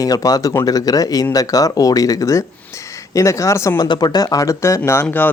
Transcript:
நீங்கள் பார்த்து கொண்டிருக்கிற இந்த கார் ஓடி இருக்குது. இந்த கார் சம்பந்தப்பட்ட அடுத்த நான்காவது.